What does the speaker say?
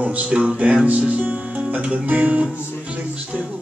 Still dances and the music still.